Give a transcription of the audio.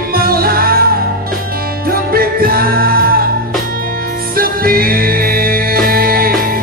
Malam dan bintang sepi.